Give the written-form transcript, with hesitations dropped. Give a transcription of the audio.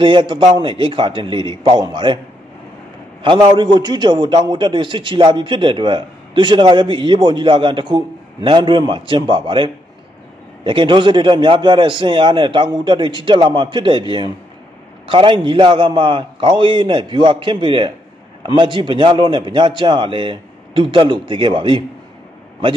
ရဲ့တသောင်းနဲ့ရိတ်ခါတင်လေးတွေပါဝင်ပါတယ်။ဟန်သာဝတီကိုကျူးကျော်ဖို့တောင်ငူတပ်တွေစစ်ချီလာပြီဖြစ်တဲ့အတွက်သူရှင်တကာရွက်ပြီးအရေးပေါ်ညီလာခံတစ်ခုနန်းတွင်းမှာကျင်းပပါတယ်။ရခင်ထိုးစစ်တွေတက်များပြားတဲ့စင်အားနဲ့တောင်ငူတပ်တွေချီတက်လာမှာဖြစ်တဲ့အပြင်ခါတိုင်းညီလာခံမှာခေါင်းအေးနဲ့ဗျူဟာခင်းပေးတဲ့အမတ်ကြီးဗညာလောနဲ့ဗညာကျန်းဟာလည်းသူတက်လို့တည်ခဲ့ပါပြီ။